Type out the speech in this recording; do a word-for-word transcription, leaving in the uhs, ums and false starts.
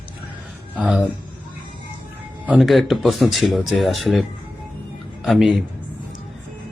আহ, অনেকের একটা প্রশ্ন ছিল যে আসলে আমি।